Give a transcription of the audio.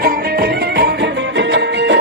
(no speech)